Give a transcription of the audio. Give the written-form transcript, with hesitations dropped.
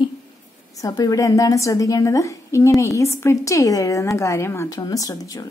So അപ്പോൾ ഇവിടെ എന്താണ് ശ്രദ്ധിക്കേണ്ടത്? ഇങ്ങനെ ഈ സ്പ്ലിറ്റ് ചെയ്ത് എഴുതുന്ന കാര്യം മാത്രം ഒന്ന് ശ്രദ്ധിച്ചോളൂ.